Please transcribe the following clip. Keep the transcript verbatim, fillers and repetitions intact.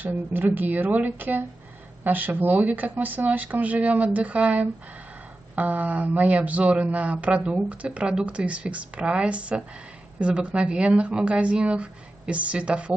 Другие ролики, наши влоги, как мы с сыночком живем, отдыхаем, мои обзоры на продукты, продукты из Фикс Прайса, из обыкновенных магазинов, из светофора.